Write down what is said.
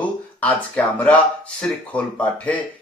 আজকে আমরা শ্রীখোল পাঠে।